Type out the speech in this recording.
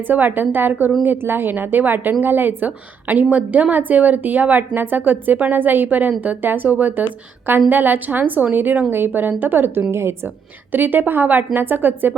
वाटण तयार करून घेतलं आहे ना, ते वाटण घालायचं आणि मध्यम आचेवरती या वाटणाचा कच्चेपणा जाईपर्यंत, त्यासोबतच कांद्याला छान सोनेरी रंग येईपर्यंत परतून घ्यायचं. तर इथे पहा, वाटणाचा कच्चेपणा.